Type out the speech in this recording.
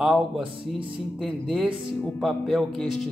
Algo assim se entendesse o papel que este